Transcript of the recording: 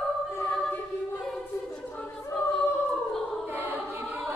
They'll give you up into the tunnels. They'll give you.